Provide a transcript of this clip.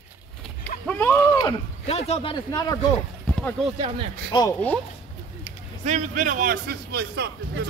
Come on! Denzel, that is not our goal. Our goal's down there. Oh, oops. Sam, it's been a while since we played soccer.